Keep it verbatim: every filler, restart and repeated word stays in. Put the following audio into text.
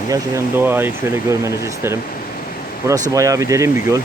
Gerçekten doğayı şöyle görmenizi isterim. Burası bayağı bir derin bir göl.